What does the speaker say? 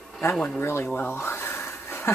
That went really well.